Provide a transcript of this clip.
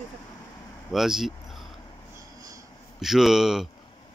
Vas-y. Je.